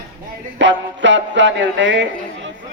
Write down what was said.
पंचाचा निर्णय.